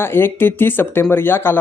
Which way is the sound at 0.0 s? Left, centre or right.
Left.